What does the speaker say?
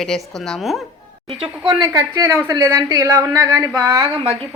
పెట్టేసుకుందాము. ఈ చుక్కకూరని కట్ చేయని అవసరం లేదంటే ఇలా ఉన్నా కానీ బాగా మగ్గిపో.